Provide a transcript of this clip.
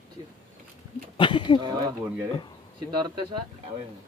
Eleh bun gede. Si Tortes, Pak. Eleh.